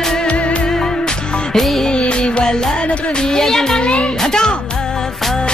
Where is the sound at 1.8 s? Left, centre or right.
Left.